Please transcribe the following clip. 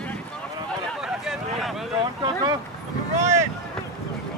Go on, go, go. Ryan.